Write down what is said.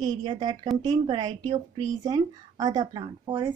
Area that contain variety of trees and other plant. Forest.